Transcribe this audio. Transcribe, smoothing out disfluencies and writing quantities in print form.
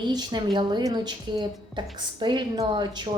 Ялиночки, так стильно, чорні.